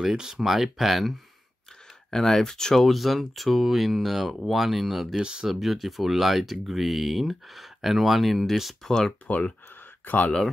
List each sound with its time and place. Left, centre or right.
0.0 s speech: centre
2.0 s speech: centre
2.8 s speech: centre
5.1 s speech: centre
5.5 s speech: centre
8.8 s speech: centre
10.0 s speech: left